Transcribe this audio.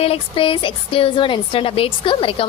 Express exclusive and instant அப்டேட்ஸ்க்கு மறக்காம.